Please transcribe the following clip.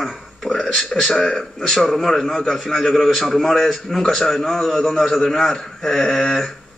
Pues esos rumores, ¿no? Que al final yo creo que son rumores, nunca sabes, ¿no? Dónde vas a terminar.